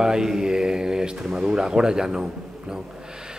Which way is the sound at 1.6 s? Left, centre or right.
Centre.